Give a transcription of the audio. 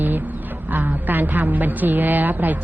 การทำบัญชีรายรับราย